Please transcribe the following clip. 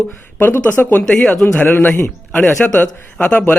परंतु तसं कोणतेही अजून झालेलं नाही. आणि अशातच आता बऱ्याच.